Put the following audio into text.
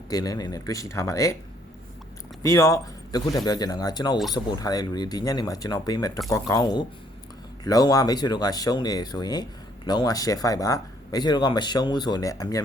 ကေလင်းနေနဲ့တွေ့ရှိထားပါတယ်ပြီးတော့တခုထပ်ပြောချင်တာကကျွန်တော်ကို support ထားတဲ့လူတွေဒီညနေမှာကျွန်တော်ပေးမဲ့တကွက်ကောင်းကိုလုံးဝမိတ်ဆွေတို့ကရှုံးနေဆိုရင်လုံးဝ share fight ပါ။မိတ်ဆွေတို့ကမရှုံးဘူးဆိုရင်လည်းအမြတ်။